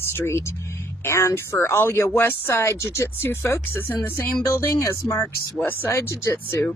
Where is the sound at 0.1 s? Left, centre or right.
Left.